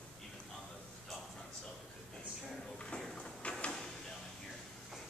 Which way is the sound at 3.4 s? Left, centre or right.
Left.